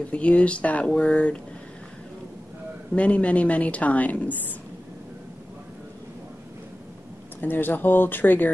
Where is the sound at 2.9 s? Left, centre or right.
Centre.